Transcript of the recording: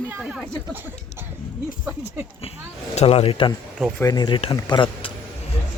चला return, रोपवेनी return परत.